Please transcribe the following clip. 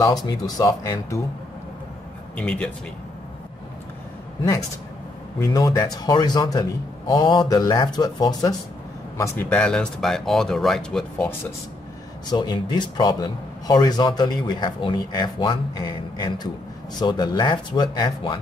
Allows me to solve N2 immediately. Next, we know that horizontally, all the leftward forces must be balanced by all the rightward forces. So in this problem, horizontally we have only F1 and N2. So the leftward F1